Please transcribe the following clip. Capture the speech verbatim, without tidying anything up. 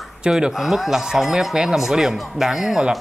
Chơi được mức là sáu mươi ép pê ét là một cái điểm đáng gọi là.